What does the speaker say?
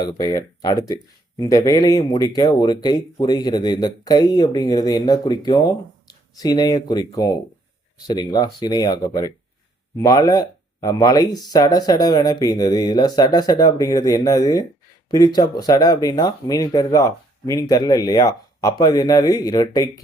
பெயர். அடுத்து இந்த வேலையை முடிக்க ஒரு கை குறைகிறது. இந்த கை அப்படிங்கிறது என்ன குறிக்கும்? சினையை குறிக்கும். சரிங்களா? சினையாக பெயர். மழை சட சடவென பெய்ந்தது. இதுல சட சட அப்படிங்கிறது என்னது? பிரிச்சா சட அப்படின்னா மீனிங் தருதா? மீனிங் தரல இல்லையா? அப்ப இது என்னது? இரட்டை.